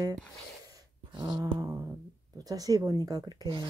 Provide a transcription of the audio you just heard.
또 자세히 보니까 그렇게.